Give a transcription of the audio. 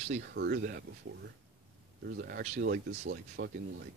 Actually heard of that before. There's actually like this like fucking like.